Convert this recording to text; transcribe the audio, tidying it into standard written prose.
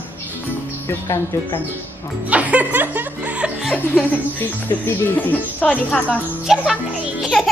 จุ๊บกันจุ๊บกัน จุ๊บดีๆสิ สวัสดีค่ะก่อน